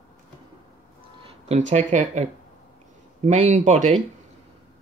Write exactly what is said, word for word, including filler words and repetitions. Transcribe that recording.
I'm going to take a, a main body.